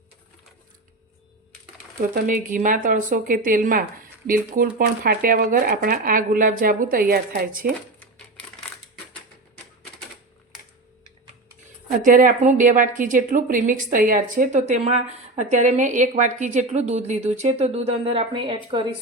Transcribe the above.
તો તમે ઘીમાં તળશો કે તેલમાં, બિલકુલ પણ ફાટ્યા વગર આપણા આ ગુલાબજાંબુ તૈયાર થાય છે. અત્યારે આપણું 2 વાટકી જેટલું પ્રીમિક્સ તૈયાર છે. તો તેમાં અત્યારે મેં 1 વાટકી જેટલું દૂધ લીધું છે. તો દૂધ અંદર આપણે એડ કરીશું.